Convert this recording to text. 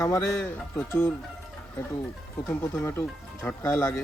খামারে প্রচুর একটু প্রথম প্রথম একটু ঝটকায় লাগে।